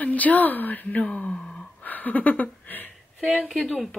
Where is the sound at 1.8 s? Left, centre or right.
Left.